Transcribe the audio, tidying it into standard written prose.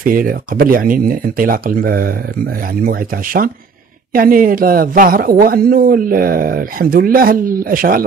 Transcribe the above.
في قبل يعني انطلاق يعني الموعد تاع الشان. يعني الظاهر هو انه الحمد لله الأشغال.